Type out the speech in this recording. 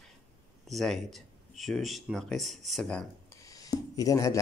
زائد 2 ناقص 7. إذا هاد.